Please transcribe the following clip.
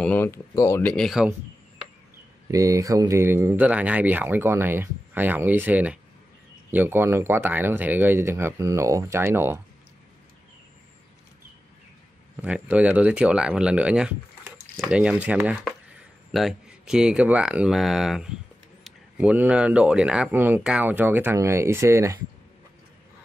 Nó có ổn định hay không. Vì không thì rất là hay bị hỏng cái con này, hay hỏng IC này. Nhiều con nó quá tải nó có thể gây ra trường hợp nổ, cháy nổ. Đấy, tôi giờ tôi giới thiệu lại một lần nữa nhé, để cho anh em xem nhé. Đây, khi các bạn mà muốn độ điện áp cao cho cái thằng IC này.